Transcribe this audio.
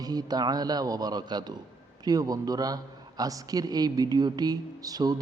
তাআলা ওয়া বারাকাতুহু। প্রিয় বন্ধুরা, আজকের এই ভিডিওটি সৌদি।